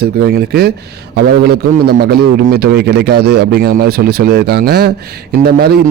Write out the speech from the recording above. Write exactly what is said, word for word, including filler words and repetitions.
இருக்கிறவங்களுக்கு அவர்களுக்கும் இந்த மகளிர் உரிமை தொகை கிடைக்காது அப்படிங்கிற மாதிரி சொல்லி சொல்லியிருக்காங்க. இந்த மாதிரி.